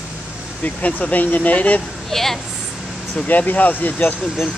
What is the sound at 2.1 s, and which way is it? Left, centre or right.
Speech, centre.